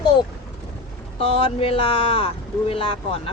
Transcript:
ตก ตอนเวลาดูเวลาก่อนนะ